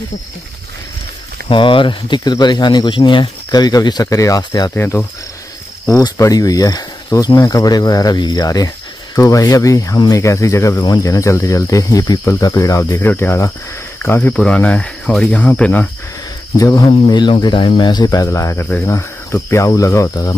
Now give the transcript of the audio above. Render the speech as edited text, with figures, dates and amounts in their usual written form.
और दिक्कत परेशानी कुछ नहीं है। कभी कभी सकरे रास्ते आते हैं तो ओस पड़ी हुई है तो उसमें कपड़े वगैरह भीग जा रहे हैं। तो भाई अभी हम एक ऐसी जगह पे पहुंचे ना चलते चलते, ये पीपल का पेड़ आप देख रहे हो, ट्याड़ा काफ़ी पुराना है। और यहाँ पे ना जब हम मेलों के टाइम में ऐसे पैदल आया करते थे ना तो प्याऊ लगा होता था।